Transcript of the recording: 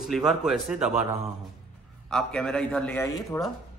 इस लीवर को ऐसे दबा रहा हूँ। आप कैमरा इधर ले आइए थोड़ा।